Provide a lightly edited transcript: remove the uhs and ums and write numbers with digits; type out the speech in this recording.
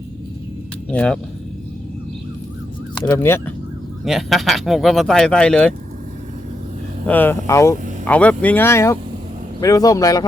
เนี่ยครับ แบบเนี้ย เนี่ย ผมก็มาใส่เลย เอาแบบง่ายๆครับ ไม่ได้ผสมอะไรแล้วครับ